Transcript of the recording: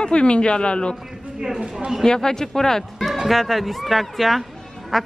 Nu pui mingea la loc. Ea face curat. Gata distracția.